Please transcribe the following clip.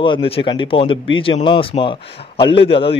இருந்துச்சு. கண்டிப்பாக வந்து பிஜிஎம்லாம் சும்மா அல்லுது. அதாவது.